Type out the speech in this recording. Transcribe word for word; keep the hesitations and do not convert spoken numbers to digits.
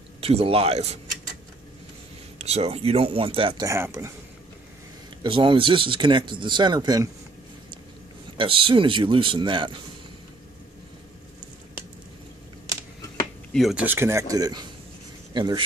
to the live. So you don't want that to happen. As long as this is connected to the center pin, as soon as you loosen that, you have disconnected it, and there